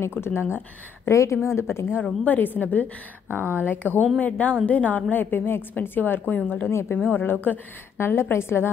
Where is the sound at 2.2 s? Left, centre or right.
Left.